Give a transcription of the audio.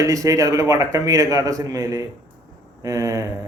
പല്ലിശ്ശേരി, അതുപോലെ വടക്കൻ വീരഗാഥ സിനിമയിൽ.